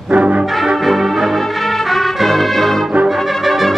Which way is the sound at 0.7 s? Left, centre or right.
Centre.